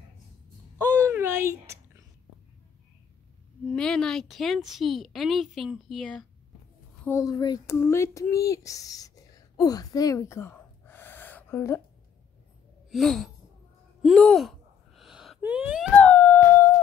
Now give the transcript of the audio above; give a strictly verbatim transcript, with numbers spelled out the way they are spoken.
Alright. Man, I can't see anything here. Alright, let me... Oh, there we go. Hold up. No. No. No!